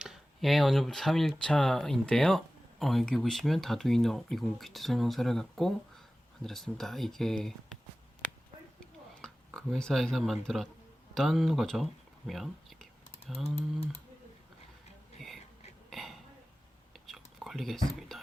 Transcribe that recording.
예, 오늘부터 3일차인데요. 여기 보시면 다두이노 209 키트 설명서를 갖고 만들었습니다. 이게 그 회사에서 만들었던 거죠. 보면 이렇게 보면 예, 좀 걸리겠습니다.